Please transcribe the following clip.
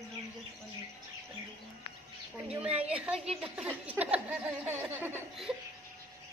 जो मैं गया।